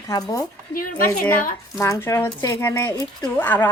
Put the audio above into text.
খাবো। এই যে মাংস হচ্ছে এখানে একটু আরো।